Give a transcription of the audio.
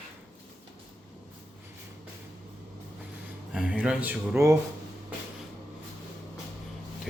이런 식으로.